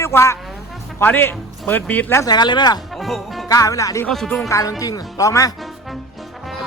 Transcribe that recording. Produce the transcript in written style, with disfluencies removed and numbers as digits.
ดีกว่า ขวานี่เปิดบีดแล้วใส่กันเลยไหมล่ะ กล้าไหมล่ะนี่เขาสุดทุกวงการจริงๆลองไหม